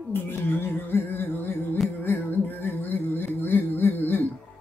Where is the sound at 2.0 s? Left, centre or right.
Left.